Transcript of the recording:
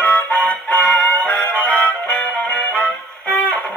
(no speech)